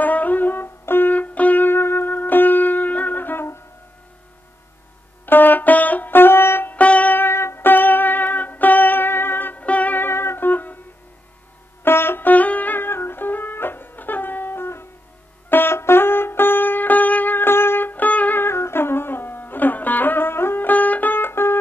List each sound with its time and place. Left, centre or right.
0.0 s music: left
1.1 s music: left
1.7 s music: left
5.2 s music: left
6.1 s music: left
6.7 s music: left
7.2 s music: left
9.6 s music: left
9.9 s music: left
11.8 s music: left
12.3 s music: left
18.4 s music: left
20.7 s music: left